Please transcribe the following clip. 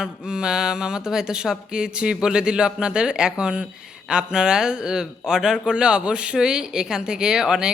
মামাতো ভাই তো সব কিছুই বলে দিল আপনাদের। এখন আপনারা অর্ডার করলে অবশ্যই এখান থেকে অনেক।